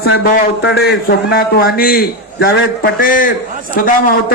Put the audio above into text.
Bhau Awtade, Somnath Wani, Javed Patel, Sudam Awtade.